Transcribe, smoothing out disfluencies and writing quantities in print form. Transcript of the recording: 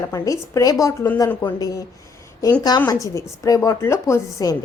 కలపండి. Spray bottle ఉందనుకోండి ఇంకా మంచిది, స్ప్రే బాటిల్లో పోసేసేయండి.